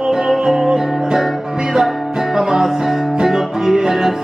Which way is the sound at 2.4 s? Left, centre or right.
Centre.